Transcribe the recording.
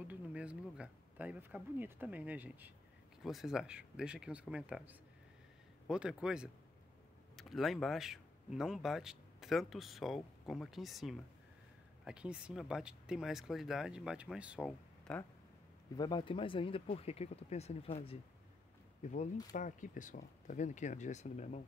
Tudo no mesmo lugar, tá? E vai ficar bonito também, né, gente? O que vocês acham? Deixa aqui nos comentários. Outra coisa, lá embaixo não bate tanto sol como aqui em cima. Aqui em cima bate, tem mais claridade, bate mais sol, tá? E vai bater mais ainda, porque o que que eu tô pensando em fazer? Eu vou limpar aqui, pessoal. Tá vendo aqui a direção da minha mão?